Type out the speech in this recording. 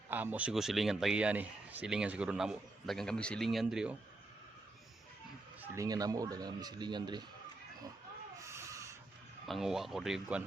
Amo siguro silingan tagiya ni. Silingan siguro namo. Daghang kami silingan diri oh. Silingan namo, daghang kami silingan diri. Oh. Manguha ko diri kuan.